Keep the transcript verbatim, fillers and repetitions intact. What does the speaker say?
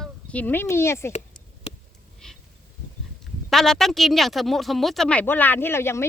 หินไม่มีอะสิ แต่เราต้องกินอย่างสมมติสมมติสมัยโบราณที่เรายังไม่